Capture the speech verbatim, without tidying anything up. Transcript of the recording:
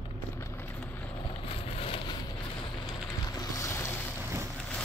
(no speech)